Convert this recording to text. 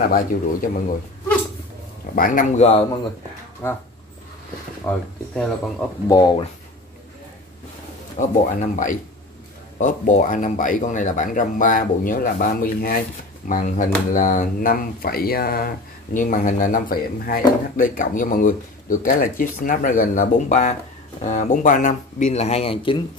Là 3,5 triệu cho mọi người. Bản 5G mọi người ha. Rồi tiếp theo là con Oppo này. Oppo A57. Oppo A57 con này là bản RAM 3, bộ nhớ là 32, màn hình là 5, như màn hình là 5,2 inch HD cộng cho mọi người. Được cái là chip Snapdragon là 435, pin là 2900.